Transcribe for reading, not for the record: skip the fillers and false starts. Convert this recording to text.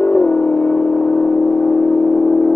(no speech)